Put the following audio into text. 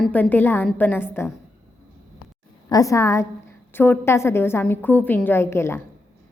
लहानपण ते लहानपण असतं. असा हा छोटासा दिवस आम्ही खूप एन्जॉय केला.